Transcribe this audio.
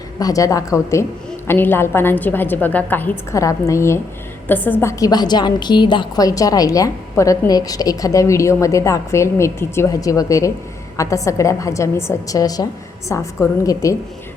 भाज्या दाखवते. आणि लाल पानांची भाजी बघा, काहीच खराब नाही आहे. तसंच बाकी भाज्या आणखी दाखवायच्या राहिल्या, परत नेक्स्ट एखाद्या व्हिडिओमध्ये दाखवेल मेथीची भाजी वगैरे. आता सगळ्या भाज्या मी स्वच्छ अशा साफ करून घेते.